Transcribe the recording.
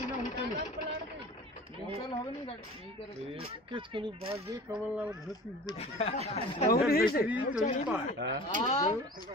Neutral होवे नहीं गाड़ी, नहीं करे। एक कनी बात दे, कमल लाल घर पीस दे। हाँ।